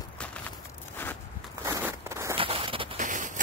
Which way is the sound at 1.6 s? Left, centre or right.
Centre.